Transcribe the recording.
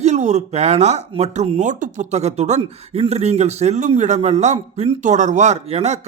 கையில் ஒரு பேனா மற்றும் நோட்டு புத்தகத்துடன் இன்று நீங்கள் செல்லும் இடமெல்லாம் பின்தொடர்வார் என.